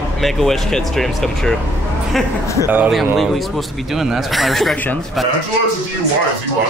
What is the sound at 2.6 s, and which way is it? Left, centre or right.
Speech, right.